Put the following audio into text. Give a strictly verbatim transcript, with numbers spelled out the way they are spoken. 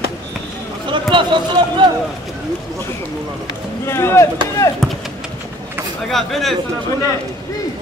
On la place, on la place. Regarde, venez, venez.